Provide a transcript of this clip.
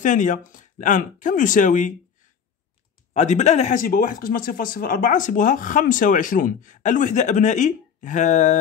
ثانية. الآن كم يساوي؟ هذه بالآلة الحاسبة 1 قسمة 0.04 نصيبها 25. الوحدة أبنائي.